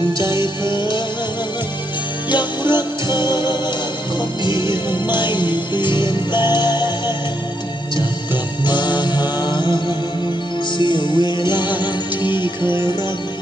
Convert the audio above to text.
ใจเพ้อ ยังรักเธอ คนเดียวไม่เปลี่ยนแปลง จะกลับมาหา เสี้ยวเวลาที่เคยรัก